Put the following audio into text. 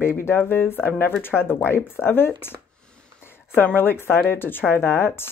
BabyDove is. I've never tried the wipes of it, so I'm really excited to try that.